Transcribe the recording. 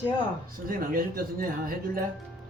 선생님 안 계실 때 선생님 하나 해줄래?